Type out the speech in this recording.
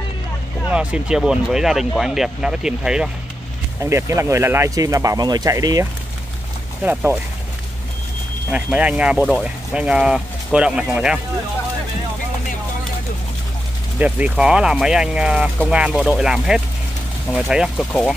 Cũng xin chia buồn với gia đình của anh Điệp đã tìm thấy rồi. Anh Điệp chính là người là live stream là bảo mọi người chạy đi á, rất là tội. Này mấy anh bộ đội, mấy anh cơ động này, mọi người thấy không? Việc gì khó là mấy anh công an bộ đội làm hết. Mọi người thấy không? Cực khổ không?